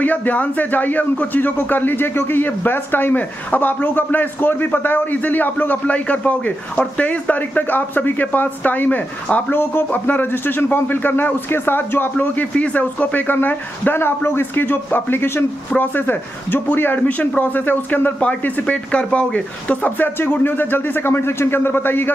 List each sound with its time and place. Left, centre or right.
0.0 s a man's voice: left
18.4 s a man's voice: left